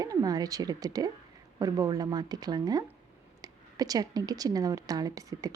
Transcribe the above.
நம்ம அரைச்சி எடுத்துகிட்டு ஒரு பவுலில் மாற்றிக்கலாங்க. இப்போ சட்னிக்கு சின்னதாக ஒரு தாளிப்பு சேர்த்துக்கலாம்.